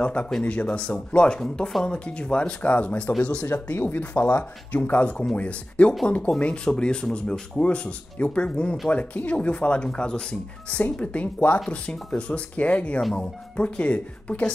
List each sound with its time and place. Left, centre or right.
0.0 s speech: left
3.5 s speech: left; by 10.2 s centre
10.7 s speech: left